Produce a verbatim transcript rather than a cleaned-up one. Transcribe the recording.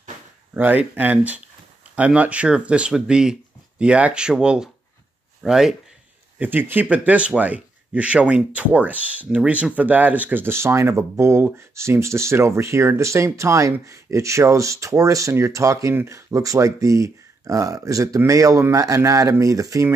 Right? And I'm not sure if this would be the actual, right? If you keep it this way, you're showing Taurus. And the reason for that is because the sign of a bull seems to sit over here. At the same time, it shows Taurus, and you're talking, looks like the, uh, is it the male anatomy, the female